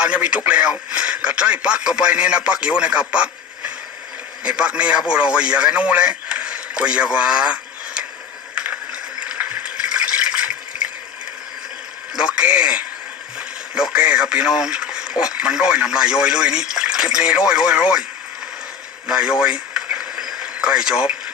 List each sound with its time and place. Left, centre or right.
0.0 s a man's voice: centre
8.5 s water: centre
12.1 s speech: centre
13.4 s radio: centre
13.9 s speech: centre
19.0 s a sound: centre